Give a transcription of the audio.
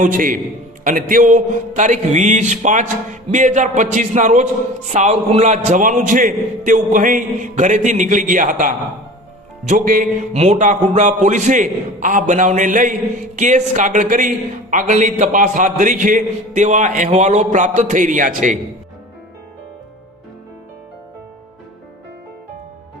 છે અને તેઓ તારીખ 20/5/2025ના રોજ સાવરકુંડલા જવાનું છે તેવું કહી ઘરેથી નીકળી ગયા હતા. જોકે મોટા ખુટવડા પોલીસે આ બનાવને લઈ કેસ કાગળ કરી આગળની તપાસ હાથ ધરી છે તેવા અહેવાલો પ્રાપ્ત થઈ રહ્યા છે.